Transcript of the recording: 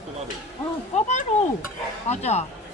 꿔바로. 맞아.